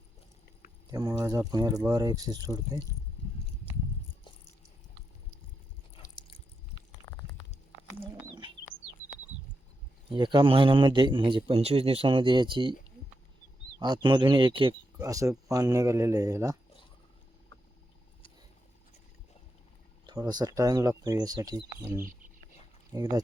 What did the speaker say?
त्यामुळे आज आपण याला 12 एक्सेस सोडतोय. एका महिन्यामध्ये म्हणजे 25 दिवसामध्ये याची आतमधून एक एक असं पान निघालेलं आहे. याला थोडासा टाईम लागतो यासाठी, पण एकदा.